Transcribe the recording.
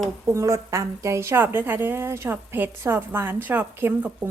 ปรุงรสตามใจชอบเด้อค่ะเด้อชอบเผ็ดชอบหวานชอบเค็มก็ปรุง